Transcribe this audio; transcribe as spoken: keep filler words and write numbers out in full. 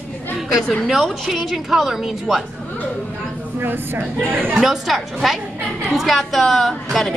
Okay, so no change in color means what? No starch. No starch, okay? Who's got the Benedict?